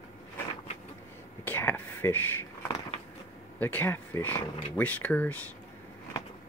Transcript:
The catfish. The catfish and whiskers.